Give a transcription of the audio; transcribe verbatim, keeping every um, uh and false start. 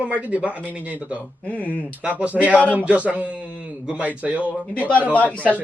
Marky, di ba? Aminin niya yung totoo. Mm. Hindi para Tapos hayaan mong Diyos ang gumaid sa'yo. Hindi para Along the maisal.